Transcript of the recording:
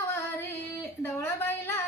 वरी ढवळबाईला.